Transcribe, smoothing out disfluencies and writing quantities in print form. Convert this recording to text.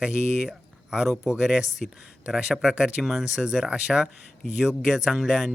काही आरोप वगैरे असतील, तर अशा प्रकारची माणसं जर अशा योग्य, चांगल्या आणि